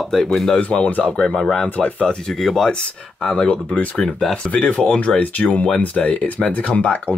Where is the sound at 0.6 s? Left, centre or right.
Left.